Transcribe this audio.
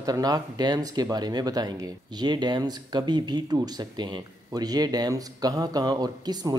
खतरनाक डैम्स के बारे में बताएंगे। ये डैम्स कभी भी टूट सकते हैं और ये डैम्स कहां कहां और किस मुल्क।